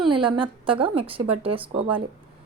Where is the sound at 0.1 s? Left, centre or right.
Centre.